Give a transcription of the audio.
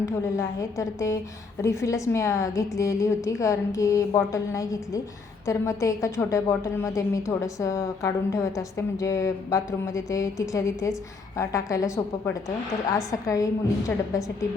ठेवलेलं आहे. तर ते रिफिलच मी घेतलेली होती, कारण की बॉटल नाही घेतली. तर मग ते एका छोट्या बॉटलमध्ये मी थोडंसं काढून ठेवत असते, म्हणजे बाथरूममध्ये ते तिथल्या तिथेच टाकायला सोपं पडतं. तर आज सकाळी मुलींच्या डब्यासाठी.